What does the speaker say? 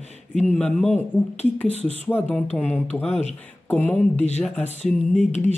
une maman ou qui que ce soit dans ton entourage commence déjà à se négliger.